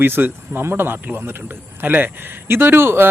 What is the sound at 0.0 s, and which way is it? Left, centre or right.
A man's voice, right.